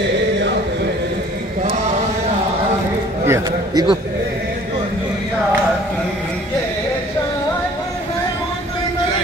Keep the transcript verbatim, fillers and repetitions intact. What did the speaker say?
Yeah, you go.